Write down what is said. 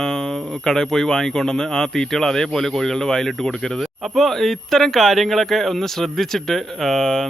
കടയിൽ പോയി വാങ്ങിക്കൊണ്ടുവന്ന് ആ തീറ്റകൾ അതേപോലെ കോഴികളുടെ വായിലിട്ട് കൊടുക്കരുത്. അപ്പോൾ ഇത്തരം കാര്യങ്ങളൊക്കെ ഒന്ന് ശ്രദ്ധിച്ചിട്ട്.